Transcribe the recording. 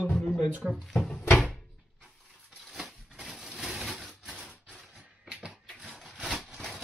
Nye mennesker.